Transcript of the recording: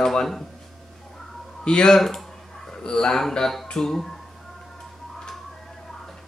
1, here lambda 2.